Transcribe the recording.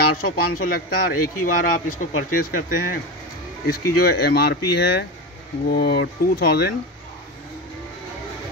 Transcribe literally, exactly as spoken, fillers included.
चार सौ पाँच सौ लगता है और एक ही बार आप इसको परचेज़ करते हैं। इसकी जो M R P है वो टू थाउजेंड।